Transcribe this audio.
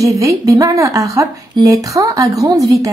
TGV بمعنى آخر les trains à grande vitesse.